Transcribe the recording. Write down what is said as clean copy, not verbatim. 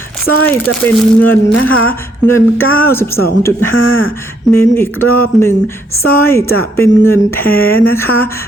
สร้อยจะเป็นเงินนะคะ เงิน 92.5 เน้นอีกรอบหนึ่งสร้อยจะเป็นเงินแท้นะคะ